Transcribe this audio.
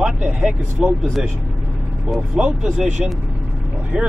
What the heck is float position? Well, float position, well, here's